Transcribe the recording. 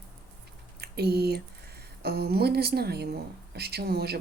І ми не знаємо, що може.